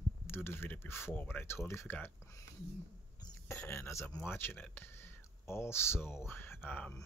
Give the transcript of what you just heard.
Do this video before, but I totally forgot. And as I'm watching it, also,